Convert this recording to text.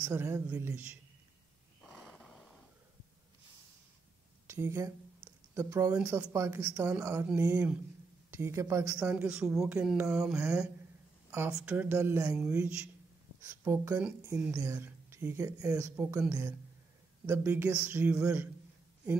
Answer है village. ठीक है। The province of Pakistan are name, ठीक है, पाकिस्तान के सूबों के नाम है after the language spoken in there, ठीक है, spoken there. The biggest river in